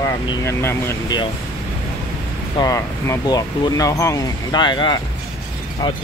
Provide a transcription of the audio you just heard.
ว่ามีเงินมา10,000 เดียว ก็มาบวกทุนเอาห้องได้ก็ เอา